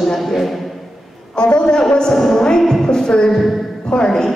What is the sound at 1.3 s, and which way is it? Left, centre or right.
A man's voice, left.